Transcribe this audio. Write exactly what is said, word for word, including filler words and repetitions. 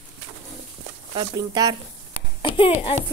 A pintar. Así.